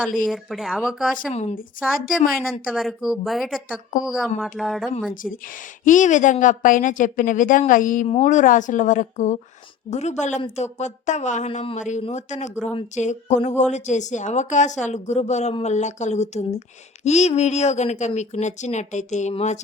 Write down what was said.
ఏర్పడే అవకాశం ఉంది. సాధ్యమైనంత వరకు బయట తక్కువగా మాట్లాడడం మంచిది. ఈ విధంగా పైన చెప్పిన విధంగా ఈ మూడు రాసుల వరకు గురుబలంతో కొత్త వాహనం మరియు నూతన గృహం కొనుగోలు చేసే అవకాశాలు గురుబలం వల్ల కలుగుతుంది. ఈ వీడియో కనుక మీకు నచ్చినట్టయితే మా